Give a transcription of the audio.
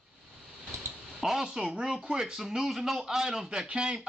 Also, real quick, some news and note items that came